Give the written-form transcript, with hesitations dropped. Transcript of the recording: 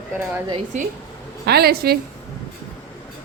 કરાવવા જાય છે. હાલ અશ્વી.